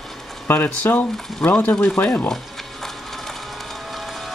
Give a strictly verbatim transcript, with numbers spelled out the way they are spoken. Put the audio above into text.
But it's still relatively playable.